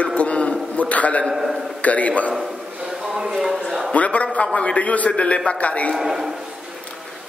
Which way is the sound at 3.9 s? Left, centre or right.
Left.